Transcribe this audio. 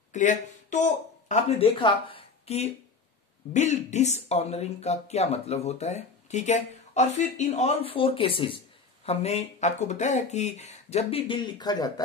Clear? तो आपने देखा कि बिल डिसऑनरिंग का क्या मतलब होता है, ठीक है। और फिर in all four cases हमने आपको बताया कि जब भी बिल लिखा जाता